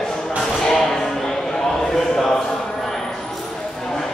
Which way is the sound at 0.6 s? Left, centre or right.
Centre.